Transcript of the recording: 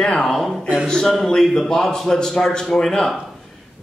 Down and suddenly the bobsled starts going up.